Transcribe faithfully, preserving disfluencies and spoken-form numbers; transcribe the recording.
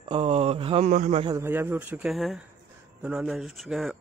और हम हमारे साथ भैया भी उठ चुके हैं, दोनों आदमी उठ चुके हैं।